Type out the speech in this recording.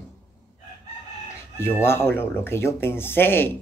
Y yo, wow, lo que yo pensé.